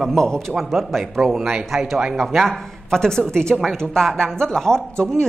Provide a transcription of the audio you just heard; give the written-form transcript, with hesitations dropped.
Và mở hộp chiếc OnePlus 7 Pro này thay cho anh Ngọc nhá. Và thực sự thì chiếc máy của chúng ta đang rất là hot, giống như